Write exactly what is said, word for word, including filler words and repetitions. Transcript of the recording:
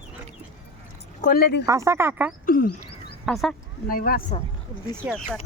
कोणले देऊ? असा काका, असा. नाही, वास दिशी असा.